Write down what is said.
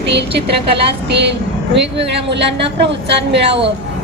असतील, चित्रकला असतील, वेगवेगळ्या मुलांना प्रोत्साहन मिळावं.